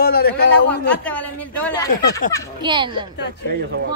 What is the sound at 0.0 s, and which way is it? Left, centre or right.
Speech, left.